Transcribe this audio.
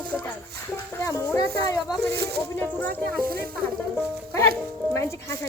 কোথায় তা মোরা তাই অবাক করে অভিনয় করা কি আসলে পাগল? মানছি খাসা।